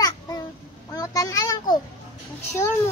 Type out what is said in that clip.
Pangutan lang ko. Sure mo.